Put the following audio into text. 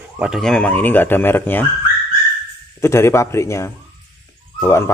Wadahnya memang ini nggak ada mereknya, itu dari pabriknya, bawaan.